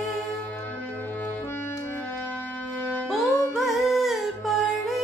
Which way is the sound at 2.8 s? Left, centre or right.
Left.